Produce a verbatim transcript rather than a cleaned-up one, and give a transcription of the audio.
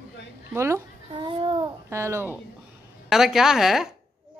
बोलो hello. Hello. अरे क्या है?